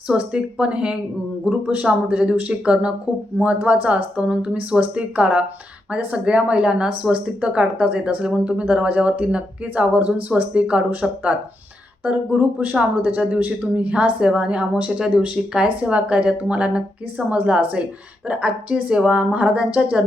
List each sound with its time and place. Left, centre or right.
0.2 s speech: right
3.3 s speech: right
10.5 s speech: right
12.0 s speech: right
13.3 s speech: right